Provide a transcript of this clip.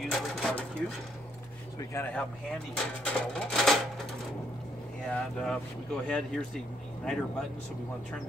Use with the barbecue. So we kind of have them handy here and available. And we go ahead, here's the igniter button, so we want to turn